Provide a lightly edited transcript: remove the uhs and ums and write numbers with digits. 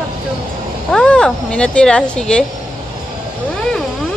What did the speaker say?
Oh, may natira. Sige.